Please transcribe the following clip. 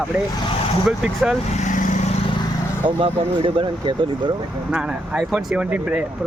આપણે Google pixel. હવે મારા ફોનમાં વિડીયો બનાવીને કહેતો નહીં, બરોબર? ના, આઈફોન 17.